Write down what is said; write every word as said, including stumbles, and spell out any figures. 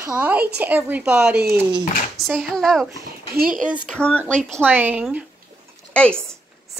Hi to everybody. Say hello. He is currently playing Ace.